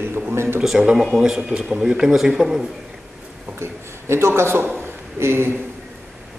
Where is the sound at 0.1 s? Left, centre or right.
Right.